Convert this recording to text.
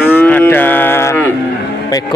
Ada pego.